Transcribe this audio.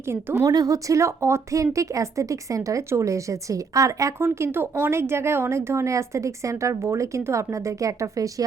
কিন্তু মনে হচ্ছিল অথেন্টিক অ্যাস্থেটিক সেন্টারে চলে এসেছি। আর এখন কিন্তু অনেক জায়গায় অনেক ধরনের অ্যাস্থেটিক সেন্টার বলে কিন্তু আপনাদেরকে একটা ফেসিয়াল।